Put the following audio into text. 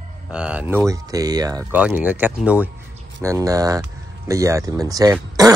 Nuôi thì có những cái cách nuôi, nên bây giờ thì mình xem.